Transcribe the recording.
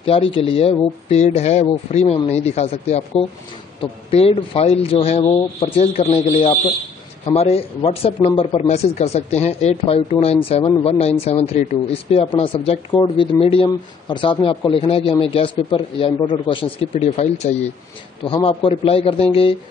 तैयारी के लिए है, वो पेड है, वो फ्री में हम नहीं दिखा सकते आपको। तो पेड फाइल जो है वो परचेज करने के लिए आप हमारे व्हाट्सएप नंबर पर मैसेज कर सकते हैं 8529719732। इस पर अपना subject code with medium और साथ में आपको लिखना है कि हमें गैस पेपर या इंपॉर्टेंट क्वेश्चंस की PDF file चाहिए, तो हम आपको रिप्लाई कर देंगे।